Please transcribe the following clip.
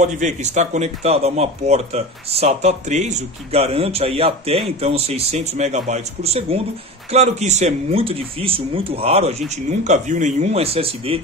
Pode ver que está conectado a uma porta SATA 3, o que garante aí até então 600 megabytes por segundo. Claro que isso é muito difícil, muito raro, a gente nunca viu nenhum SSD.